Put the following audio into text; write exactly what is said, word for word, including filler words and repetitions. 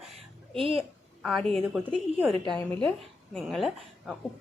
ഈ ആഡ് ചെയ്ത് കൊടുത്തിട്ട് ഈ ഒരു ടൈമിൽ നിങ്ങൾ ഉപ്പ്.